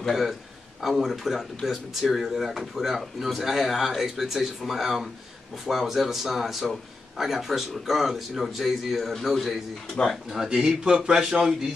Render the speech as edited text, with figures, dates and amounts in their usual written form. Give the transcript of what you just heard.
Because I want to put out the best material that I can put out. You know what I'm saying? I had high expectations for my album before I was ever signed, so I got pressure regardless, you know, Jay-Z or no Jay-Z. Right. Did he put pressure on you? Did he